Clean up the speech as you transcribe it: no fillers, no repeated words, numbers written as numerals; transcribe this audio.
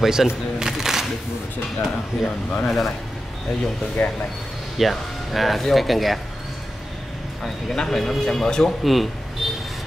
Vệ sinh. Để vệ sinh. Khi mình mở này lên này, để dùng cần gạt này. Dạ. À, cái cần gạt. Thì cái nắp này nó sẽ mở xuống. Ừ.